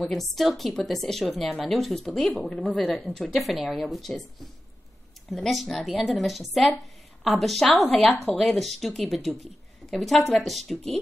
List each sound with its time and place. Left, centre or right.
0.0 s a woman's voice: centre
5.3 s a woman's voice: centre
8.5 s a woman's voice: centre